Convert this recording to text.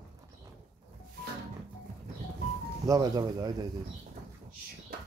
Давай, давай, давай, ajde, ajde.